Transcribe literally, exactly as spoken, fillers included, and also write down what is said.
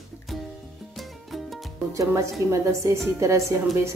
तो चम्मच की मदद से इसी तरह से हम बेसन।